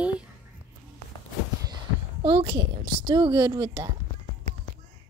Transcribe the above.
Okay, I'm still good with that.